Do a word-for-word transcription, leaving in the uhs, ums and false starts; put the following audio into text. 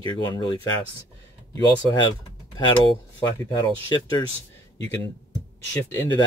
You're going really fast. You also have paddle, flappy paddle shifters. You can shift into that.